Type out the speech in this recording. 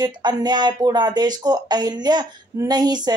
अन्यायपूर्ण आदेश को अहिल्या नहीं सह।